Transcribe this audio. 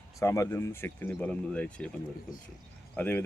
సామర్థ్యం, శక్తిని, బలం దయచేయమని వేడుకొంచు. అదేవిధంగా.